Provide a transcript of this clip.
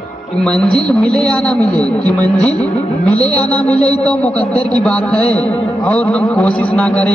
कि मंजिल मिले या ना मिले, कि मंजिल मिले या ना मिले तो मुकद्दर की बात है, और हम कोशिश ना करें।